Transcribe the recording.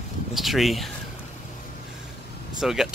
This tree. So we got